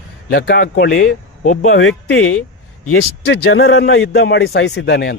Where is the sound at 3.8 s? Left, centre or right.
Left.